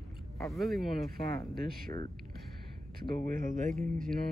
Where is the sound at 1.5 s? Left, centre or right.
Right.